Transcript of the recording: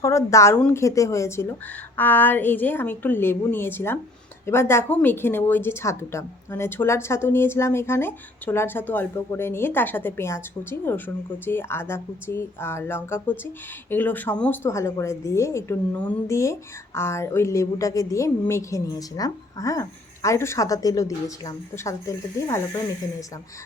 করো দারুণ খেতে হয়েছিল। আর এই যে আমি একটু লেবু নিয়েছিলাম। এবার দেখো মেখে নেবো ওই যে ছাতুটা, মানে ছোলার ছাতু নিয়েছিলাম এখানে। ছোলার ছাতু অল্প করে নিয়ে তার সাথে পেঁয়াজ কুচি, রসুন কুচি, আদা কুচি আর লঙ্কা কুচি, এগুলো সমস্ত ভালো করে দিয়ে একটু নুন দিয়ে আর ওই লেবুটাকে দিয়ে মেখে নিয়েছিলাম। হ্যাঁ, আর একটু সাদা তেলও দিয়েছিলাম, তো সাদা তেলটা দিয়ে ভালো করে মেখে নিয়েছিলাম।